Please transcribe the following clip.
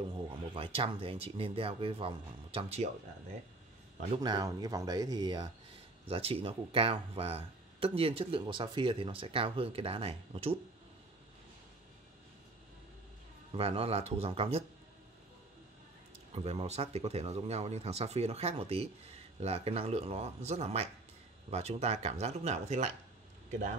Đồng hồ khoảng một vài trăm thì anh chị nên đeo cái vòng khoảng 100 triệu thế. Và lúc nào những cái vòng đấy thì giá trị nó cũng cao, và tất nhiên chất lượng của sapphire thì nó sẽ cao hơn cái đá này một chút, và nó là thuộc dòng cao nhất. Còn về màu sắc thì có thể nó giống nhau, nhưng thằng sapphire nó khác một tí là cái năng lượng nó rất là mạnh và chúng ta cảm giác lúc nào cũng thấy lạnh. Cái đá.